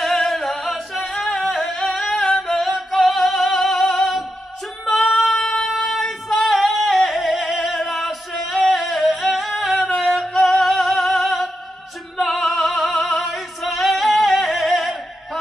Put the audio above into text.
השם אחד, שמע ישראל השם אחד, שמע ישראל.